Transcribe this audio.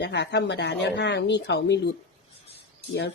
นะคะ ธรรมดาแนวทางมีเข้ามีหลุด เดี๋ยว